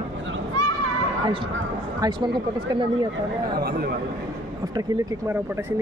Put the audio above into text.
आयुष्मान को पोटेस करना नहीं आता ना। मालूम है, मालूम। आफ्टर के लिए किक मारा, पोटेस।